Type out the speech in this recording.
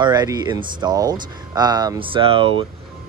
Already installed. So.